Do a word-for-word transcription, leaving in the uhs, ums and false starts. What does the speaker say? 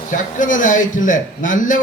ശക്തരായിട്ടുള്ള നല്ല.